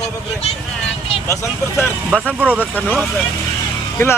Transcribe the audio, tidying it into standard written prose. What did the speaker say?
ಬಸಂತಪುರ sir. ಬಸಂಪುರ ಹೋಗ್ಬೇಕು sir ನೀವು? ಇಲ್ಲ.